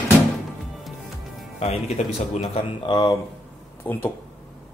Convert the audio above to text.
Nah, ini kita bisa gunakan untuk